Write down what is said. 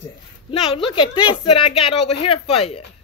No, look at this that I got over here for you.